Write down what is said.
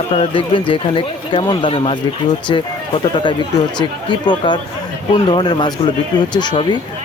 আপনারা দেখবেন যে এখানে কেমন দামে মাছ বিক্রি হচ্ছে, কত টাকায় বিক্রি হচ্ছে, কি প্রকার কোন ধরনের মাছগুলো বিক্রি হচ্ছে সবই।